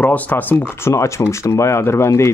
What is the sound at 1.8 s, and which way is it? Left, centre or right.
Speech, left.